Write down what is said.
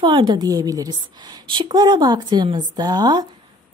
Var da diyebiliriz. Şıklara baktığımızda.